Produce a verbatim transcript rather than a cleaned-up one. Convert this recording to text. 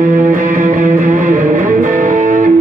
(no speech)